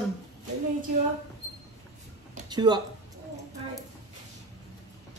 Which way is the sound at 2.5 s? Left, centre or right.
Centre.